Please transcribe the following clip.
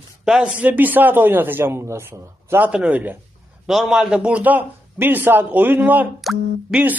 Ben size bir saat oynatacağım bundan sonra. Zaten öyle. Normalde burada bir saat oyun var. Bir